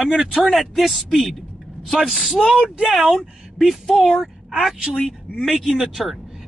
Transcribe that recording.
I'm going to turn at this speed. So I've slowed down before actually making the turn.